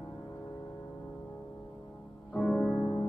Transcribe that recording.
(no speech)